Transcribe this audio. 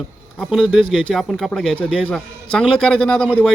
आपणच ड्रेस घ्यायचे, आपण कपडा घ्यायचा, द्यायचा. चांगलं करायच्या नादामध्ये वाईट.